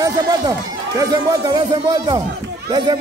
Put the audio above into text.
Desen vuelta, desen vuelta, desen vuelta, desen.